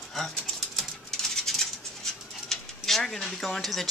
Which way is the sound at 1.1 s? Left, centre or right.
Centre.